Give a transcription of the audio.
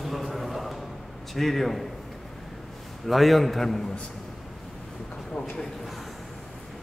제일이 형 라이언 닮은 것 같습니다. 그 카카오 캐릭터.